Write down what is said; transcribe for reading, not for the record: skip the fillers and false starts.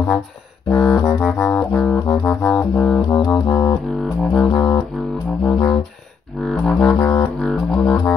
(no speech)